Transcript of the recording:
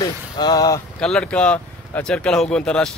ಕಲ್ಲಡ್ಕ ಚೆರ್ಕಲ ಹೋಗುವಂಥ ರಾಷ್ಟ್ರೀಯ.